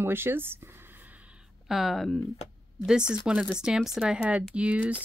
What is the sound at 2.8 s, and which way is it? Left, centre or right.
Speech, centre.